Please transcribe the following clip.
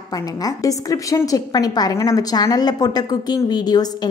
பண்ணுங்கள். Description check பண்ணி பாருங்கள். நம்ம சேனலில் போட்ட குக்கிங் வீடியோஸ்.